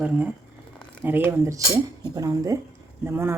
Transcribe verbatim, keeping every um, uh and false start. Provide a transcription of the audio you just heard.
பாருங்கள், நிறைய வந்துருச்சு. இப்போ நான் வந்து இந்த மூணாவது.